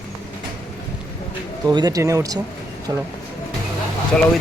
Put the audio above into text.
তো অভিদা ট্রেনে উঠছে, চলো চলো।